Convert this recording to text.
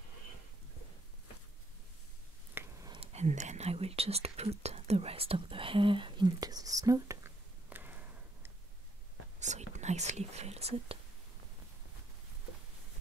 And then I will just put the rest of the hair into the snood so it nicely fills it.